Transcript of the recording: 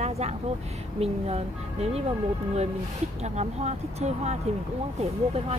Đa dạng thôi. Mình nếu như mà một người mình thích ngắm hoa, thích chơi hoa thì mình cũng có thể mua cây hoa.